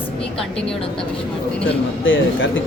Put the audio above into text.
Be continued ಅಂತ wish ಮಾಡ್ತೀನಿ. Sir, ಮತ್ತೆ ಕಾರ್ತಿಕ್.